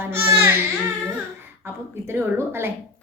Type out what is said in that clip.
അപ്പം ഇത്രയേ ഉള്ളൂ അല്ലേ.